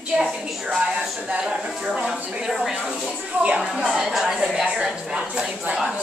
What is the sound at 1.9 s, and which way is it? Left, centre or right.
Speech, centre.